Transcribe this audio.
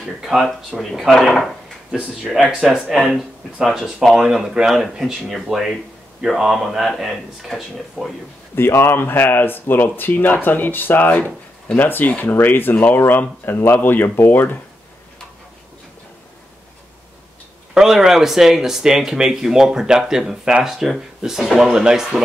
Your cut, so when you're cutting, this is your excess end. It's not just falling on the ground and pinching your blade. Your arm on that end is catching it for you. The arm has little T-nuts on each side, and that's so you can raise and lower them and level your board. Earlier I was saying the stand can make you more productive and faster. This is one of the nice little